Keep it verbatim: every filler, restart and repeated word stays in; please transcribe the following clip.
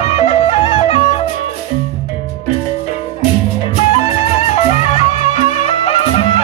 (no speech)